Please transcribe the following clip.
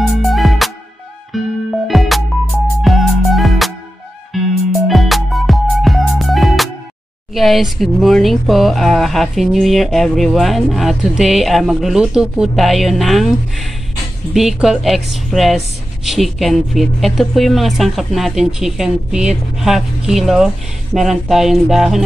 Guys, good morning po. Happy New Year everyone. Today, magluluto po tayo ng Bicol Express chicken feet. Ito po yung mga sangkap natin: chicken feet, half kilo. Meron tayong dahon.